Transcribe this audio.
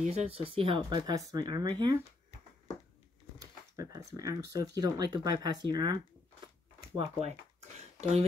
Use it. So see how it bypasses my arm right here? Bypassing my arm. So if you don't like it bypassing your arm, walk away. Don't even.